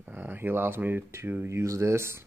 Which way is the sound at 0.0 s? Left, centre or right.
Right.